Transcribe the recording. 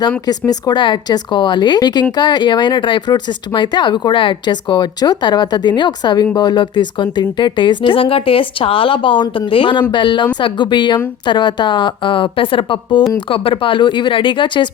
కిస్మిస్ కూడా యాడ్ చేసుకోవాలి. మీకు ఇంకా ఏమైనా డ్రై ఫ్రూట్స్ ఇష్టం అయితే అవి కూడా యాడ్ చేసుకోవచ్చు. తర్వాత దీన్ని ఒక సర్వింగ్ బౌల్ లోకి తీసుకొని తింటే టేస్ట్ నిజంగా టేస్ట్ చాలా బాగుంటుంది. మనం బెల్లం, సగ్గు బియ్యం, తర్వాత పెసరపప్పు, కొబ్బరి పాలు ఇవి రెడీగా చేసి